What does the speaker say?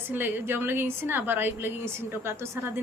ᱡᱚᱢ ᱞᱟᱹᱜᱤᱫ ᱤᱧ ᱤᱥᱤᱱᱟ, ᱟᱵᱟᱨ ᱟᱹᱭᱩᱵ ᱞᱟᱹᱜᱤᱫ ᱤᱧ ᱤᱥᱤᱱ ᱦᱚᱴᱚ ᱠᱟᱜᱼᱟ᱾ ᱛᱚ ᱥᱟᱨᱟᱫᱤᱱ